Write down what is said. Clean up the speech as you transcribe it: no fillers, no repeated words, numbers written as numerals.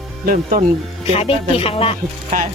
เริ่มต้น ขายไปกี่ครั้งละ ขาย